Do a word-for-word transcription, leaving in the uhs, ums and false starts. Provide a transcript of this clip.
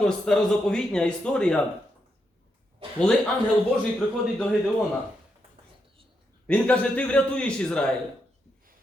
Старозаповітня історія, коли ангел Божий приходить до Гедеона. Він каже: "Ти врятуєш Ізраїль".